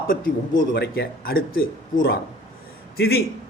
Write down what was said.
49 வரைக்க. அடுத்து பூராடம். திதி.